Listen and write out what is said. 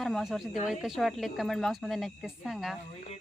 Form हाऊसवरची Diwali कशी वाटली comment बॉक्समध्ये नक्कीच सांगा.